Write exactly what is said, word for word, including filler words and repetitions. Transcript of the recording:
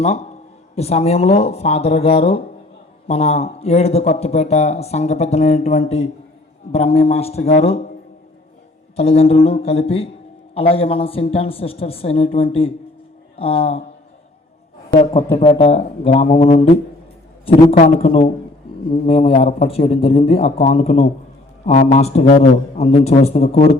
ఈ సమయంలో ఫాదర్ గారు, మన ఏడిద కొత్తపేట సంఘ పెద్దలైనటువంటి బ్రహ్మి మాస్టర్ గారు, తల్లిదండ్రులు కలిపి, అలాగే మన సెంట్ సిస్టర్స్ అయినటువంటి ఆ, కొత్తపేట గ్రామం నుండి చిరు కానుకను మేము ఏర్పాటు చేయడం జరిగింది. ఆ కానుకను ఆ మాస్టర్ గారు అందించవలసిందిగా కోరు.